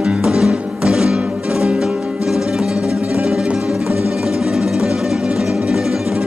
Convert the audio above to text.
(no speech)